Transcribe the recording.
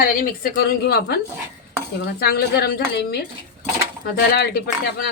Mix करून घेऊ आपण. हे बघा, चांगलं गरम झालंय मीठ. आता याला आलटीपलटी आपण.